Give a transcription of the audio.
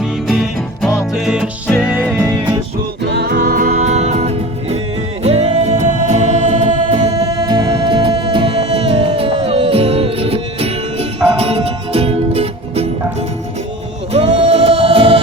পথের শেষ।